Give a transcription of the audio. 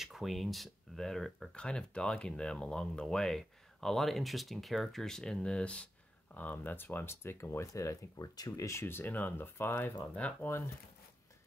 Queens that are kind of dogging them along the way. A lot of interesting characters in this. That's why I'm sticking with it. I think we're 2 issues in on the 5 on that one.